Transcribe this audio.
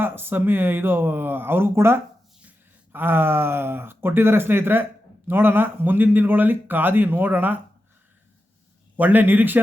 ಇದು ಅವ್ರಿಗೂ ಕೂಡ ಕೊಟ್ಟಿದ್ದಾರೆ ಸ್ನೇಹಿತರೆ. ನೋಡೋಣ, ಮುಂದಿನ ದಿನಗಳಲ್ಲಿ ಕಾದಿ ನೋಡೋಣ. ಒಳ್ಳೆ ನಿರೀಕ್ಷೆ.